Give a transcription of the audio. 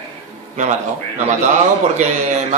Me ha matado. Me ha matado porque me